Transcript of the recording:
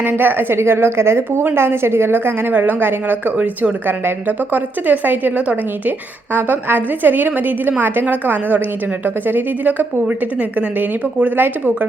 ഞാൻ എന്റെ ചെടികളിലൊക്കെ, അതായത് പൂവുണ്ടാകുന്ന ചെടികളിലൊക്കെ അങ്ങനെ വെള്ളവും കാര്യങ്ങളൊക്കെ ഒഴിച്ചു കൊടുക്കാറുണ്ടായിരുന്നു. അപ്പോൾ കുറച്ച് ദിവസമായിട്ടുള്ള തുടങ്ങിയിട്ട് അപ്പം അതിന് ചെറിയ രീതിയിൽ മാറ്റങ്ങളൊക്കെ വന്ന് തുടങ്ങിയിട്ടുണ്ട് കേട്ടോ. അപ്പോൾ ചെറിയ രീതിയിലൊക്കെ പൂവിട്ടിട്ട് നിൽക്കുന്നുണ്ട്. ഇനിയിപ്പോൾ കൂടുതലായിട്ട് പൂക്കൾ.